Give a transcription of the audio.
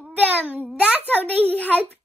them. That's how they help.